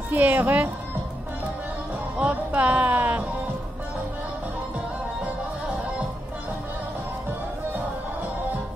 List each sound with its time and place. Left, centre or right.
0.1 s speech: right
2.1 s music: right